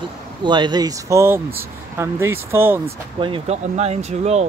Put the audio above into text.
Lay these phones, and these phones, when you've got a major road.